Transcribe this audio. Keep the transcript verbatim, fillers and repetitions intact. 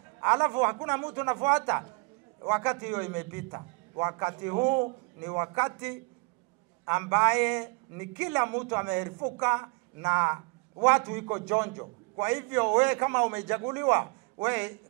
Alafu hakuna mtu nafuata. Wakati hiyo imepita. Wakati huu ni wakati ambaye ni kila mtu ameerifuka na watu iko jonjo. Kwa hivyo we kama umechaguliwa, we.